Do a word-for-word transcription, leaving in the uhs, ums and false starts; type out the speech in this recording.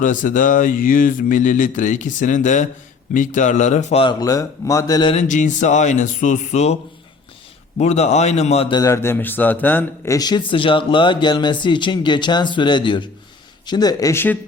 Burası da yüz mililitre. İkisinin de miktarları farklı. Maddelerin cinsi aynı. Su, su. Burada aynı maddeler demiş zaten. Eşit sıcaklığa gelmesi için geçen süre diyor. Şimdi eşit